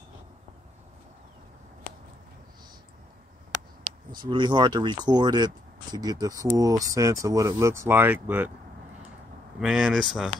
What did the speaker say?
It's really hard to record it to get the full sense of what it looks like, but man, it's a